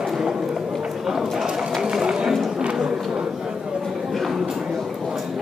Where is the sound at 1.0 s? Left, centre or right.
Centre.